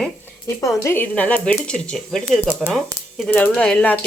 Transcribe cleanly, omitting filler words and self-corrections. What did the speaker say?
இப்போ வந்து இது நல்லா வெடிச்சிருச்சு. வெடிச்சதுக்கப்புறம் இதில் உள்ள எல்லாத்தையும்.